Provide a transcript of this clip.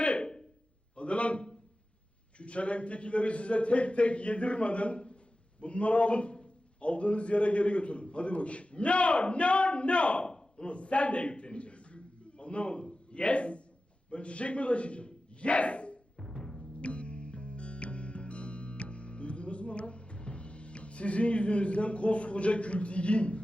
Hadi lan. Şu çelenktekileri size tek tek yedirmeden bunları alıp aldığınız yere geri götürün. Hadi bakayım. No, no, no. Sen de yükleneceksin. Anlamadım. Yes. Ben çiçek mi taşıyacağım? Yes. Duydunuz mu lan? Sizin yüzünüzden koskoca Kültigin.